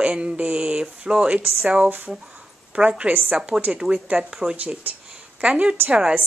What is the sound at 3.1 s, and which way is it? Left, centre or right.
Speech, right.